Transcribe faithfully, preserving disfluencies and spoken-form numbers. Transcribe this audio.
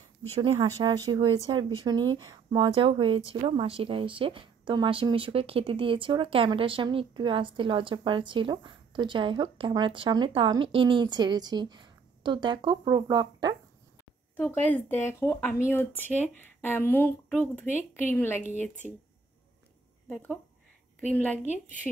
ভীষণই হাসাহাসি হয়েছে আর ভীষণই মজাও হয়েছিল। মাসিরা এসে তো মাসি মিশুকে খেতে দিয়েছে, ওরা ক্যামেরার সামনে একটু আসতে লজ্জা পাচ্ছিল। তো যাই হোক, ক্যামেরার সামনে তা আমি এনেই ছেড়েছি। তো দেখো পুরো ব্লগটা। তো গাইজ দেখো, আমি হচ্ছে মুখ টুক ধুয়ে ক্রিম লাগিয়েছি। দেখো ক্রিম লাগিয়ে।